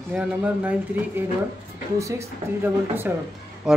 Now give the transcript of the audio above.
मेरा नंबर 9381263227। और।